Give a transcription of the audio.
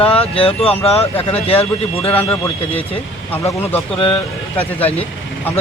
যেহেতু আমরা এখানে জেআরবিটি বোর্ডের আন্ডারে পরীক্ষা দিয়েছি, আমরা কোনো দপ্তরের কাছে যাইনি। আমরা।